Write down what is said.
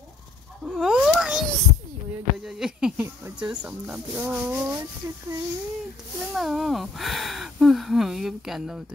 어쩔 수 없나 봐요. 어떡해. 짜증나. 이거밖에 안 나오다.